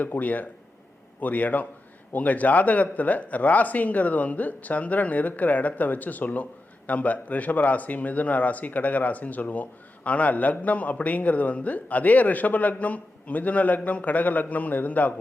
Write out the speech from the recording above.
இருக்கக்கூடிய ஒரு இடம். உங்கள் ஜாதகத்தில் ராசிங்கிறது வந்து சந்திரன் இருக்கிற இடத்த வச்சு சொல்லும். நம்ம ரிஷப ராசி, மிதுன ராசி, கடக ராசின்னு சொல்லுவோம். ஆனால் லக்னம் அப்படிங்கிறது வந்து அதே ரிஷப லக்னம், மிதுன லக்னம், கடக லக்னம்னு இருந்தால்.